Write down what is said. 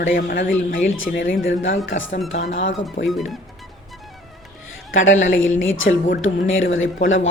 மனதில் மகிழ்ச்சி நிறைந்திருந்தால் கஷ்டம் தானாக போய்விடும். கடல் அலையில் நீச்சல் போட்டு முன்னேறுவதைப் போல.